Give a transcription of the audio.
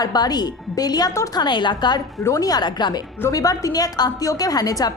বাড়ি বেলিয়াতোড় থানা এলাকার রনিয়ারা গ্রামে। রবিবার তিনি এক আত্মীয়কে ভ্যানে চাপিয়ে